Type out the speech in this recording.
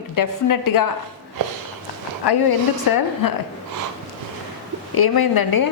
డెఫినెట్గా. అయ్యో ఎందుకు సార్, ఏమైందండి?